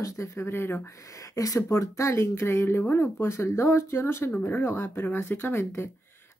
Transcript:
De febrero, ese portal increíble. Bueno, pues el 2, yo no soy numeróloga, pero básicamente